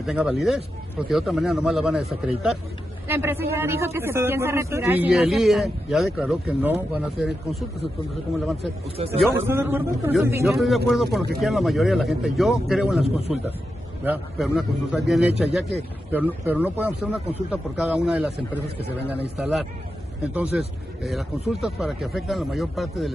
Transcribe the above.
Tenga validez, porque de otra manera nomás la van a desacreditar. La empresa ya dijo que se piensa retirar. Y el IE ya declaró que no van a hacer consultas, entonces ¿cómo la van a hacer? Yo estoy de acuerdo con lo que quiera la mayoría de la gente. Yo creo en las consultas, ¿verdad? Pero una consulta bien hecha, pero no podemos hacer una consulta por cada una de las empresas que se vengan a instalar. Entonces, las consultas para que afectan la mayor parte del